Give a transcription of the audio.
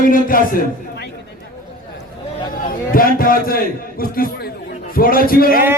विनंती असेल, ध्यान ठेवायचंय, कुस्ती सोडायची वेळ.